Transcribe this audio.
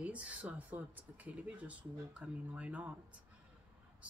So I thought, okay, let me just walk. I mean, why not?